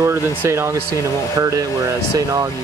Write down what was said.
Shorter than St. Augustine, it won't hurt it, whereas St. Aug, you